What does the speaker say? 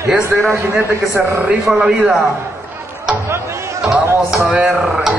Este gran jinete que se rifa la vida. Vamos a ver.